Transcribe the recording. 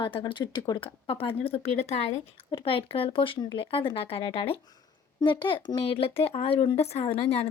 ഭാഗത്തങ്ങോട്ട് ചുറ്റി കൊടുക്കുക. പപ്പാഞ്ഞിയുടെ തൊപ്പിയുടെ താഴെ ഒരു white colour portion ഉണ്ടല്ലേ, അതുണ്ടാക്കാനായിട്ടാണ്. എന്നിട്ട് മേളിലത്തെ ആ ഒരു ഉണ്ട സാധനം ഞാൻ.